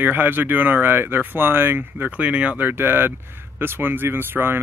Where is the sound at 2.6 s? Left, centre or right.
Right.